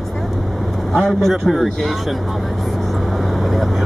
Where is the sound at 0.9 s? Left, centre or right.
Centre.